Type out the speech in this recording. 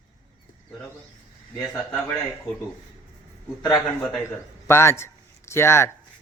બરોબર, બે સાચા પડ્યા, એક ખોટું. ઉત્તરાખંડ બતાવી સર. 5, 4.